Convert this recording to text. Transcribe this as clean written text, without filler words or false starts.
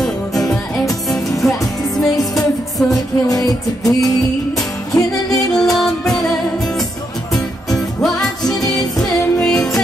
Over my ex. Practice makes perfect, so I can't wait to be killing little umbrellas, watching his memory.